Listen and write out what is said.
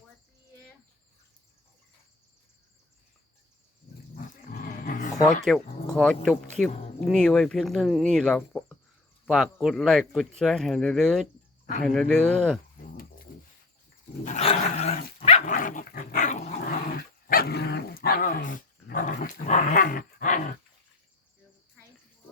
ขอจบคลิปนี้ไว้เพียงเท่านี้แล้ว ฝากกดไลค์กดแชร์ให้แหน่เด้อ ให้แหน่เด้อ